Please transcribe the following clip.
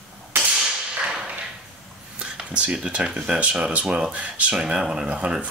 You can see it detected that shot as well, showing that one at 100.